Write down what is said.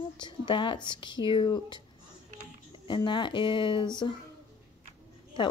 That's cute. And that